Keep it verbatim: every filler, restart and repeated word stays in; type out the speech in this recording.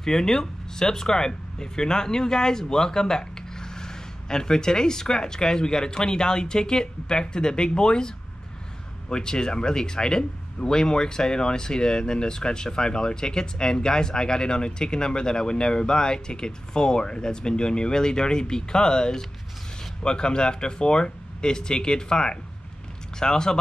If you're new, subscribe. If you're not new, guys, welcome back. And for today's scratch, guys, we got a twenty dollar ticket back to the big boys, which is, I'm really excited. Way more excited, honestly, to, than to scratch the five dollar tickets. And guys, I got it on a ticket number that I would never buy, ticket four. That's been doing me really dirty because what comes after four is ticket five. So I also